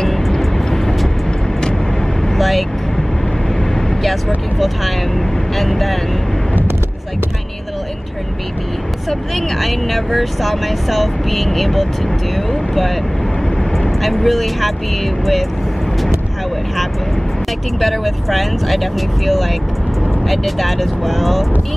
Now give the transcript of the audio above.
Like, yes, working full time, and then this like tiny little intern baby. Something I never saw myself being able to do, but I'm really happy with how it happened. Connecting better with friends, I definitely feel like I did that as well. Being